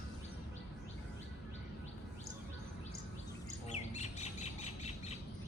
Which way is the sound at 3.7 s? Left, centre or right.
Left.